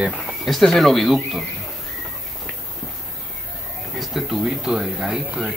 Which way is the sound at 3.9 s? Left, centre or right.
Centre.